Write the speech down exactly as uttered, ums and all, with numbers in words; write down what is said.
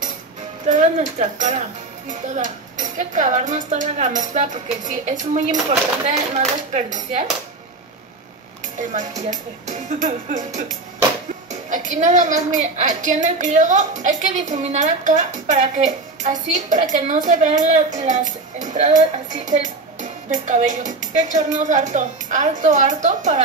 Toda nuestra cara y toda. Hay que acabarnos toda la mezcla porque sí, es muy importante no desperdiciar el maquillaje. Aquí nada más, miren, aquí en el... Y luego hay que difuminar acá para que, así, para que no se vean la, las entradas así del, del cabello. Hay que echarnos harto, harto, harto para...